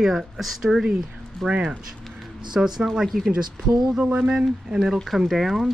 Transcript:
A sturdy branch. So it's not like you can just pull the lemon and it'll come down.